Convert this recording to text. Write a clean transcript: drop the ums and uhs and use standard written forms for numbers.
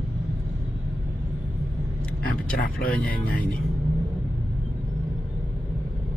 អាបច្រាស់ភ្លើញ៉ៃញ៉ៃនេះ។